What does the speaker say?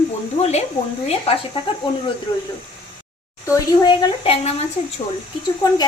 বন্ধু হলে বন্ধু হয়ে পাশে থাকার অনুরোধ রইল। তৈরি হয়ে গেল ট্যাংরা মাছের ঝোল। কিছুক্ষণ।